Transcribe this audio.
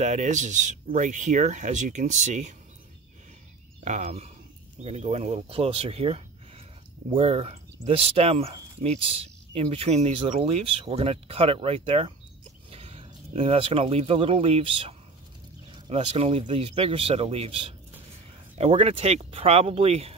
That is right here, as you can see. We're going to go in a little closer here. Where this stem meets in between these little leaves, we're going to cut it right there. And that's going to leave the little leaves. And that's going to leave these bigger set of leaves. And we're going to take probably